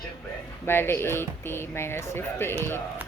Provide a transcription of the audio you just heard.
Bale, 80 minus 58.